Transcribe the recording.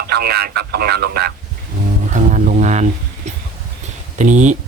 ทำงานครับทำงานโรงงาน อ๋อทำงานโรงงาน ทีนี้